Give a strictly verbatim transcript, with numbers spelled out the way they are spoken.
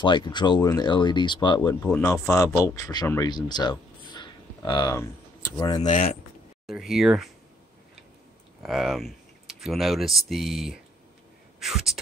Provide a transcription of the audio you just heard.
Flight controller and the L E D spot wasn't pulling off five volts for some reason, so um, running that. They're here. Um, if you'll notice, the it's